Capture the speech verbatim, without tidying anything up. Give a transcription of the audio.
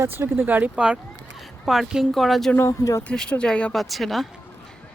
যাচ্ছিল, কিন্তু গাড়ি পার্ক পার্কিং করার জন্য যথেষ্ট জায়গা পাচ্ছে না।